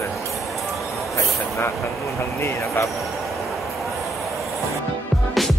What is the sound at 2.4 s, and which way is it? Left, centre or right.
Speech, left.